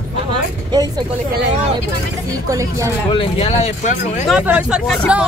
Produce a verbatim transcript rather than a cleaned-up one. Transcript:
Ajá. Ey, soy colegiala de nuevo. Sí, colegiala. Colegiala de pueblo, ¿eh? No, pero soy cachiporra.